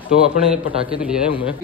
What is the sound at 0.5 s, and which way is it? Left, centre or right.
Speech, right.